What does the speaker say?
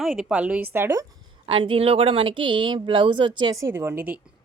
ఇది పళ్ళు ఇస్తాడు. అండ్ దీనిలో కూడా మనకి బ్లౌజ్ వచ్చేసి ఇదిగోండి ఇది.